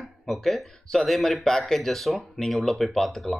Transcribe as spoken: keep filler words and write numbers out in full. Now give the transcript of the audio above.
Okay, so அதே மாதிரி பேக்கேஜஸும் நீங்கள் உள்ளே போய் பார்த்துக்கலாம்.